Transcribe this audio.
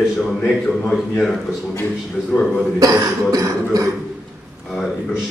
Neke od novih mjera koje smo u 2022. godini i prošle godine uveli i proširili.